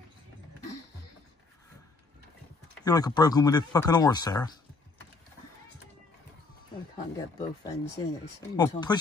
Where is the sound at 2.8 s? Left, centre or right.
Centre.